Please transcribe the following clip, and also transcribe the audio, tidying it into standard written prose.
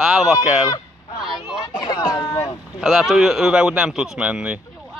Állva kell. Állva. Hát ővel úgy nem tudsz menni.